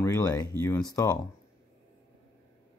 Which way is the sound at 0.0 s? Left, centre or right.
Centre.